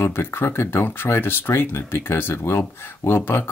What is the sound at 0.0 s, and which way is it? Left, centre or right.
Speech, left.